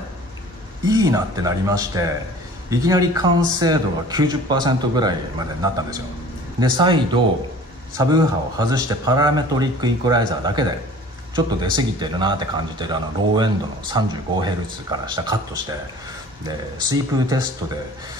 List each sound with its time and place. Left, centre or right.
0.8 s speech: centre
8.0 s speech: centre